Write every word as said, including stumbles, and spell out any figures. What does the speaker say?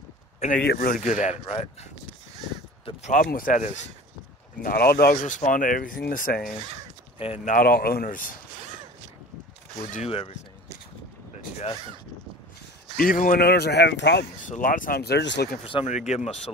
And they get really good at it, right? The problem with that is not all dogs respond to everything the same, and not all owners will do everything that you ask them to. Even when owners are having problems, a lot of times they're just looking for somebody to give them a solution.